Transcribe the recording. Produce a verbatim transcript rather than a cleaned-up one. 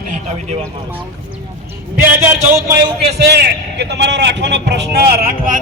હટાવી દેવામાં આવશે. બે હજાર ચૌદમાં એવું કહેશે કે તમારો રાઠવાનો પ્રશ્ન, રાઠવા.